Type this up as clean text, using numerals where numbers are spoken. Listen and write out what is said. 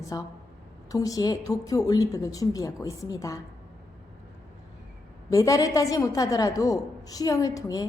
동시에 도쿄 올림픽을 준비하고 있습니다. 메달을 따지 못하더라도 수영을 통해